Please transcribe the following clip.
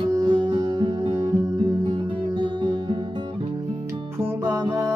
품 안아.